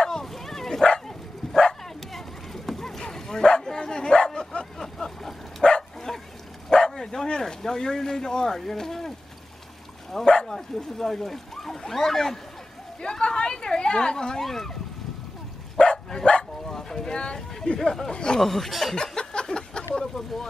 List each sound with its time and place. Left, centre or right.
0.0 s bow-wow: centre
4.7 s vehicle: centre
5.6 s bow-wow: left
6.1 s dog: centre
10.1 s speech: centre
15.8 s dog: centre
16.6 s a sound: centre; by 17.8 s left
18.1 s speech: centre
18.4 s speech: centre
18.9 s a sound: centre